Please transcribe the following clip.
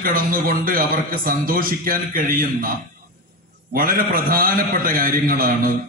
കിടന്നുകൊണ്ട് അവർക്ക് സന്തോഷിക്കാൻ കഴിയുന്ന വളരെ പ്രധാനപ്പെട്ട കാര്യങ്ങളാണ്.